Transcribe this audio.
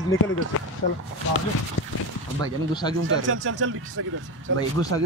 निकल इधर से, चल। भाईजान, गुस्सा क्यों कर रहे हो? चल चल चल, खिसक इधर से, चल। भाई, गुस्सा।